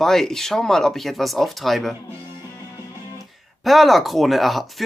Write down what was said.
Bye, ich schau mal, ob ich etwas auftreibe. Perla-Krone für